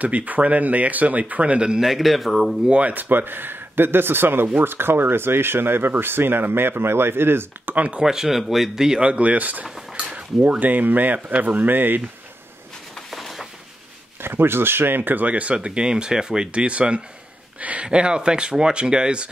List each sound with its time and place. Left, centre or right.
0.0 s speech: right
1.8 s speech: centre
2.7 s speech: right
7.7 s speech: right
8.0 s speech: centre
9.0 s speech: right
13.1 s a sound: centre
14.2 s speech: right
17.8 s speech: centre